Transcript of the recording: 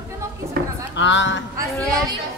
No quiso tragar. Ah. Así.